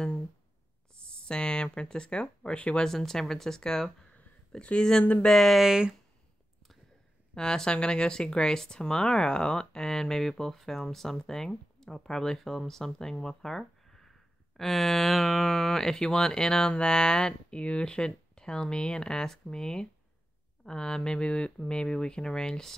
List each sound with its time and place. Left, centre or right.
1.1 s speech: centre
2.9 s speech: centre
5.6 s speech: centre
7.3 s speech: centre